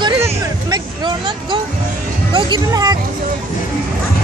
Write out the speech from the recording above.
Go to the McDonald's. Go. Go give him a hug.